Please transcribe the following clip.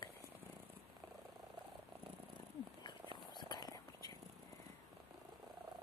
Я хочу музыкальное мурчание.